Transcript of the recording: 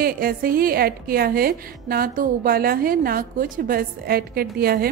ऐसे ही ऐड किया है, ना तो उबाला है ना कुछ, बस ऐड कर दिया है।